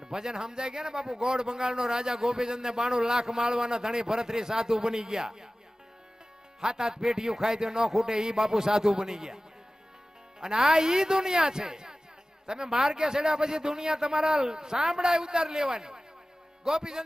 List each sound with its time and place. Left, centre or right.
0.0 s speech: right
6.6 s speech: right
10.4 s speech: right